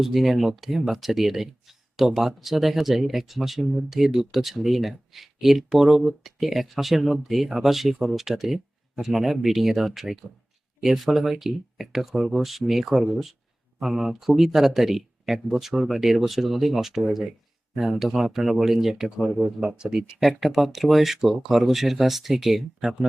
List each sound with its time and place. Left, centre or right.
0.0 s speech: centre
20.2 s speech: centre